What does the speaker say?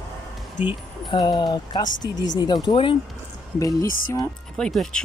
Di Casti Disney d'autore, bellissimo. E poi per